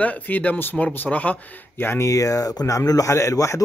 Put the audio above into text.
في ده مسمار بصراحة يعني كنا عاملين له حلقة لوحده.